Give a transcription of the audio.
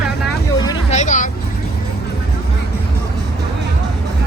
น้ำอยู่อยู่เฉยๆก่อน